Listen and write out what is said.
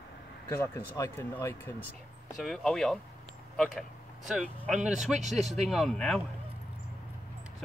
Because I can. So are we on? Okay. So I'm going to switch this thing on now.